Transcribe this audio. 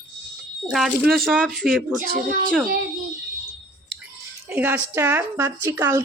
গাছগুলো সব শুয়ে পড়ছে, দেখছো? এই গাছটা ভাবছি কাল।